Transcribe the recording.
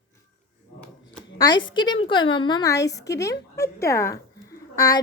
Ice cream কই মাম্মাম? Ice cream এটা। আর।